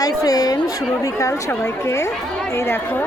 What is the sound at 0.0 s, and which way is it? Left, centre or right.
Speech, left.